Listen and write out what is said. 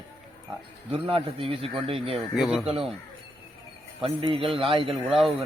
துர்நாற்றத்தை வீசிக்கொண்டு இங்கே கொசுக்களும் பன்றிகள் நாய்கள் உலாவுகின்றன.